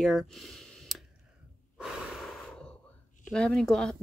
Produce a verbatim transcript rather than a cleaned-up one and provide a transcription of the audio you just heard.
Here. Do I have any gloss?